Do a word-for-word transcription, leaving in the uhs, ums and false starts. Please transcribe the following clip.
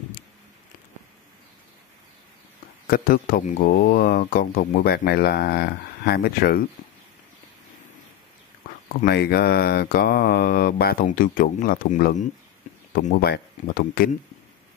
Kích thước thùng của con thùng mũi bạc này là hai mét rưỡi. Con này có ba thùng tiêu chuẩn là thùng lửng, thùng mũi bạc và thùng kín.